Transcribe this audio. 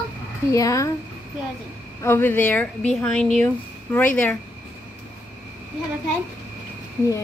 Yeah. Where is it? Over there, behind you. Right there. You have a pen? Yeah.